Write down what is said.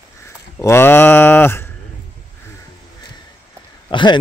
와.